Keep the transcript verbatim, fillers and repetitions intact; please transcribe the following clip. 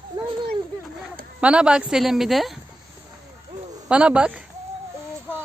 Nereden gidebilirim? Bana bak Selim bir de. Bana bak. Oha.